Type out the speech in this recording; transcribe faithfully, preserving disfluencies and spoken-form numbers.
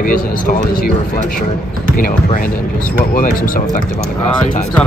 Maybe isn't as tall as you or Fletcher, you know, Brandon. Just what, what makes him so effective on the ground sometimes? Uh, he's just got